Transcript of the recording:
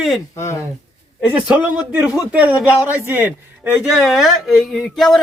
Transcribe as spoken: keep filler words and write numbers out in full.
এই যে সলমুদ্দির ফুতে বিয়া করাইছেন, এই যে এই কে?